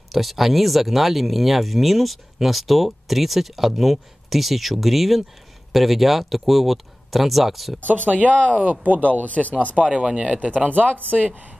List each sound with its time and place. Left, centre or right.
0.1 s speech: centre
8.1 s speech: right
9.0 s speech: left
10.0 s speech: right